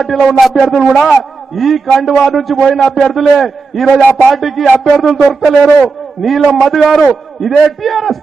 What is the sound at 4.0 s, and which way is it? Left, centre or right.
Speech, left.